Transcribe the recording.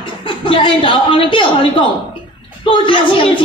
这缘投按呢对，我跟你讲，拄则。